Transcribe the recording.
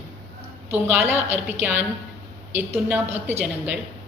പൊങ്കാല അർപ്പിക്കാൻ എത്തുന്ന ഭക്തജനങ്ങൾ.